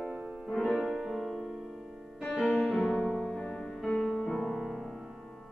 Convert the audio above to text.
(no speech)